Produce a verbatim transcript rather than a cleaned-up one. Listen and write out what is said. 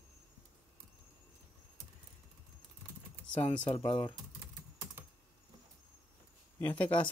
San Salvador. En este caso.